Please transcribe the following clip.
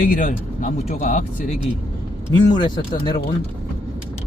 쓰레기를 나무 조각 쓰레기 민물에서 떠내려온.